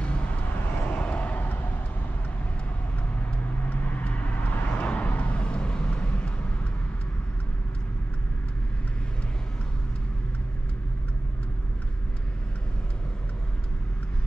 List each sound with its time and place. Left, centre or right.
0.7 s vehicle: left
3.2 s vehicle: left